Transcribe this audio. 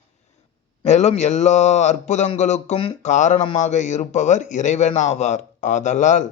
மேலும் எல்லா அற்புதங்களுக்கும் காரணமாக இருப்பவர் இறைவனாவார். ஆதலால்.